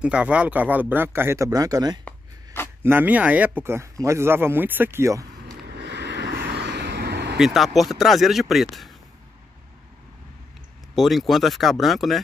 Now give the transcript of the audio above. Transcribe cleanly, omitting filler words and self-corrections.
Com cavalo, cavalo branco, carreta branca, né? Na minha época, nós usava muito isso aqui, ó. Pintar a porta traseira de preto. Por enquanto vai ficar branco, né?